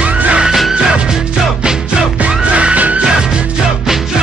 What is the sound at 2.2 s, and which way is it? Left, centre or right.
Music, right.